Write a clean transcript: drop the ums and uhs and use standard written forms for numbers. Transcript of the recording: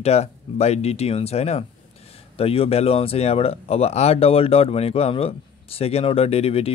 Theta by dt हुन्छ, होइन? त यो भ्यालु आउँछ यहाँबाट। अब are double dot भनेको हाम्रो second order derivative.